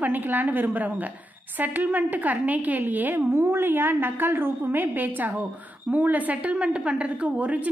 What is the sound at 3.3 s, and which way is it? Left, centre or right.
A woman's voice, right.